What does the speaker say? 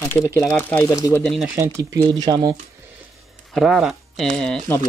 Anche perché la carta Hyper di Guardiani Nascenti più, diciamo, rara è... No, più